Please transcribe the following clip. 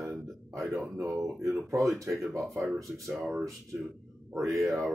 I don't know, it'll probably take about 5 or 6 hours to, or 8 hours.